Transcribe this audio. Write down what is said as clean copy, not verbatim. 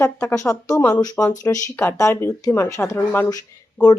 থাকা সত্ত্বেও মানুষ বঞ্চনার শিকার, তার বিরুদ্ধে সাধারণ মানুষ।